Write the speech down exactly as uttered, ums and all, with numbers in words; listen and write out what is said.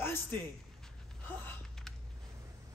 Disgusting.